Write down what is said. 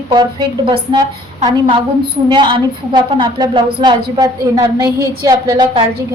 Perfect बसणार आणि मागून सुन्या आणि फुगा पण आपल्या ब्लाऊजला अजिबात येणार नाही, ह्याची आपल्याला काळजी.